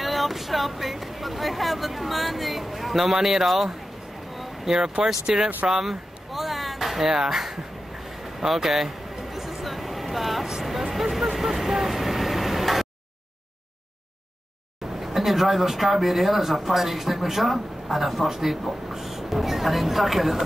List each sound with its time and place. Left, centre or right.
0.0 s speech: centre
5.7 s music: centre
7.2 s speech: centre
8.5 s a sound: centre
10.8 s vehicle: centre
15.0 s speech: centre